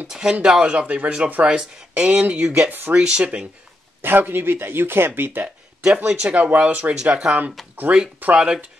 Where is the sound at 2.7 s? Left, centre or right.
Right.